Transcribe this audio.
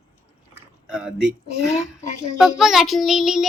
అది. పప్పు అట్లా.